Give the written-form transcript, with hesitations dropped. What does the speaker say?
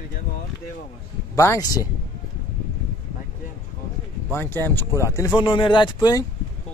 Bor, Bankchi? Bankka ham chiqaveradi. Bankka ham chiqaveradi. Telefon nomerini aytib qo'ying.